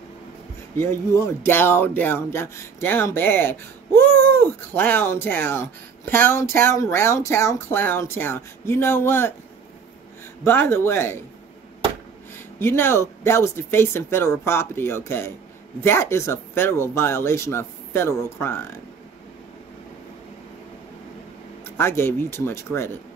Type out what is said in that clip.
Yeah, you are down, down, down, down bad. Woo! Clown town. Pound town, round town, clown town. You know what? By the way, you know that was defacing federal property, okay? That is a federal violation of federal crime. I gave you too much credit.